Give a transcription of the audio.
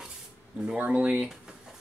Normally,